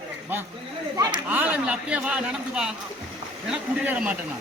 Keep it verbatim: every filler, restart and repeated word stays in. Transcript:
வா, ஆழம் இல்லை, அப்படியே வா, நடந்து வா. ஏன்னா குடியேற மாட்டேன் நான்.